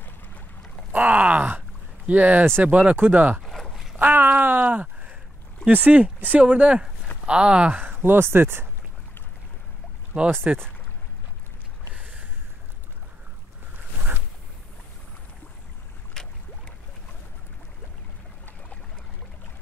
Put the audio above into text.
Ah, yes, a barracuda. Ah, you see over there? Ah, lost it. Lost it.